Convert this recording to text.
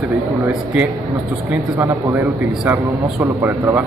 Este vehículo es que nuestros clientes van a poder utilizarlo no solo para el trabajo,